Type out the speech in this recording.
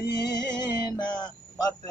না।